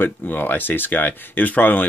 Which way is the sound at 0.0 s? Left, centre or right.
Left.